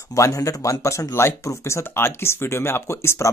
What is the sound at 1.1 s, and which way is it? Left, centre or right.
Speech, left.